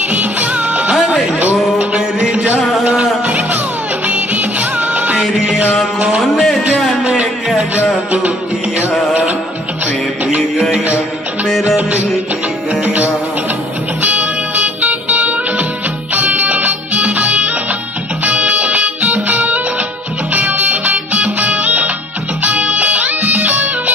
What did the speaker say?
अरे ओ मेरी जान, तेरी आंखों ने जाने क्या जादू किया, मैं भी गया मेरा दिल भी गया।